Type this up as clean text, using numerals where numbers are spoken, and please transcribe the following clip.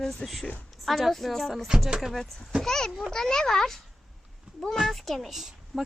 Şu sıcak Araba sıcak. Sana sıcak, evet. Hey, burada ne var? Bu maskemiş.